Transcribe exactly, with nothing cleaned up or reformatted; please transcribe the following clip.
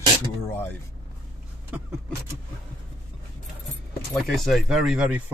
To arrive. Like I say, very, very